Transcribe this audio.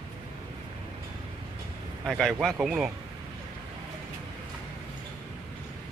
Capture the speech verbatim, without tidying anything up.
Hai cây quá khủng luôn.